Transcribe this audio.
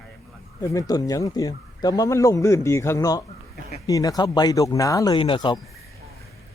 เอ้ยเป็นต้นหยังติแต่ว่ามันร่มรื่นดีข้างเนาะ นี่นะครับ ใบดกหนาเลยนะครับ